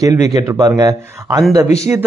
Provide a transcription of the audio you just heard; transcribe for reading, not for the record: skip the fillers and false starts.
கேள்வி கேட்டிருப்பாருங்க. அந்த விஷயத்தை.